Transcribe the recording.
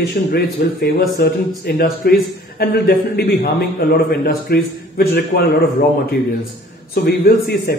Rates will favor certain industries and will definitely be harming a lot of industries which require a lot of raw materials. So we will see